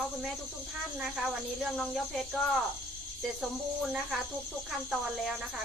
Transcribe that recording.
คุณแม่ทุกๆท่านนะคะ วันนี้เรื่องน้องยอดเพชรก็เสร็จสมบูรณ์นะคะ ทุกๆขั้นตอนแล้วนะคะ